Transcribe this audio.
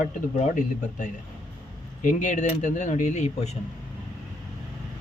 Broad ಇಲ್ಲಿ ಬರ್ತಾ ಇದೆ. ಹೆಂಗೆ ಹಿಡಿದೆ ಅಂತಂದರೆ ನೋಡಿ, ಇಲ್ಲಿ ಈ ಪೊಸಿಷನ್.